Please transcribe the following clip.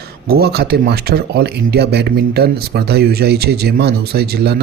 ગોવા ખાતે master all India badminton સ્પર્ધા યોજાઈ છે, જેમાં નવસારી જિલ્લાના